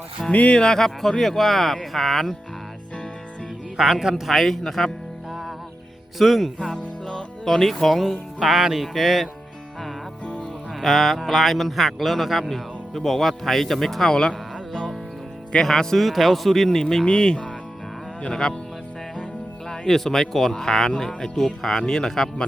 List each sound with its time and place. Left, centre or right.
0.2 s speech: centre
3.8 s speech: centre
4.3 s speech: centre
6.1 s speech: centre
10.8 s mantra: centre
11.3 s speech: centre
14.1 s music: left
15.6 s speech: centre
16.0 s speech: centre
17.1 s speech: left
19.7 s speech: centre
21.2 s speech: centre